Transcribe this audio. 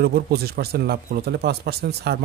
উপর 25% লাভ করলো, তাহলে 5% ছাড়।